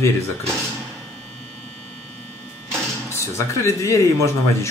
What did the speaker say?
Двери закрыть. Все, закрыли двери, и можно водичку.